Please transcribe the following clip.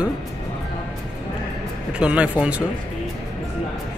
ఇట్లా ఉన్నాయి ఫోన్స్.